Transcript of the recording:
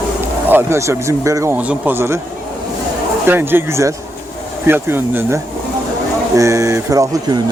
Arkadaşlar, bizim Bergama'mızın pazarı bence güzel. Fiyat yönünden de, ferahlık yönünden.